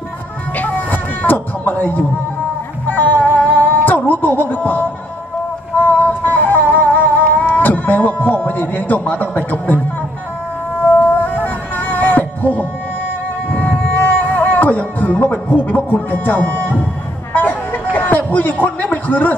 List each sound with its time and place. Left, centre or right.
0.6 s music: left
10.8 s music: left
17.3 s a sound: left
17.9 s a man's voice: left